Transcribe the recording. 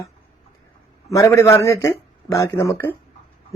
മറുപടി പറഞ്ഞിട്ട് ബാക്കി നമുക്ക്.